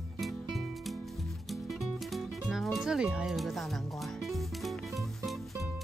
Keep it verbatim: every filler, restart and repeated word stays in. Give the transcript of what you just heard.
然后这里还有一个大南瓜。